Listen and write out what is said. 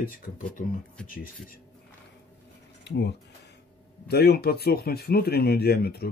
Потом очистить. Вот. Даем подсохнуть внутреннему диаметру.